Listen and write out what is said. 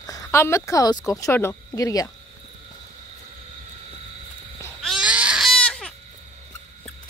आप मत खाओ उसको, छोड़ो, गिर गया।